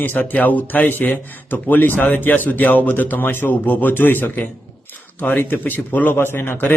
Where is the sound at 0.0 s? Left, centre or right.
Left.